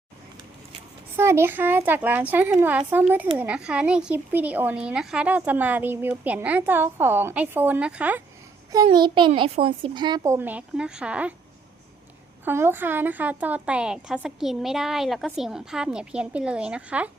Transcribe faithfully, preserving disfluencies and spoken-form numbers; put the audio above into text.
สวัสดีค่ะ จากร้านช่างธันวาซ่อมมือถือนะคะ ในคลิปวิดีโอนี้นะคะ เราจะมารีวิวเปลี่ยนหน้าจอของ iPhone นะคะ เครื่องนี้เป็น iPhone สิบห้า Pro Max นะคะ ของลูกค้านะคะ จอแตกทัชสกรีนไม่ได้ แล้วก็สีของภาพเนี่ยเพี้ยนไปเลยนะคะ